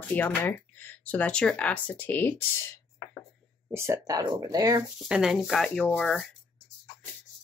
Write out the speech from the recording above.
On there. So that's your acetate. We set that over there. And then you've got your